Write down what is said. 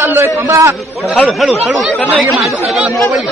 चाललोय, थांबा. हळू हळू हळू. मोबाईल.